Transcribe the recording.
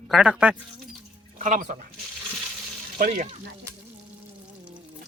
काय टाकताय? खडा मसाला. पळी घ्या.